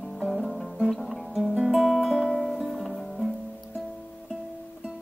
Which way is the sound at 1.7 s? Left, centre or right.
Centre.